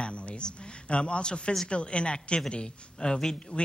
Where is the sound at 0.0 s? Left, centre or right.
Left.